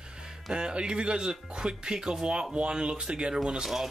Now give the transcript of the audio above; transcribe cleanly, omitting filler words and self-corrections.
I'll give you guys a quick peek of what one looks together when it's all